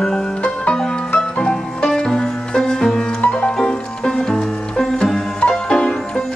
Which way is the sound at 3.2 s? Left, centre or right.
Left.